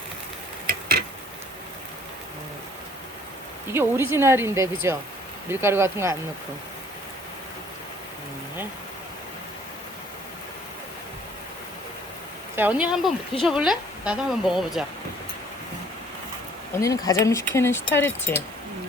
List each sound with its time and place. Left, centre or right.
0.7 s a sound: right
3.7 s speech: centre
12.5 s speech: centre
16.8 s speech: centre